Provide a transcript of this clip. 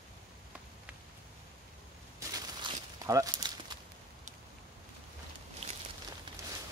好了。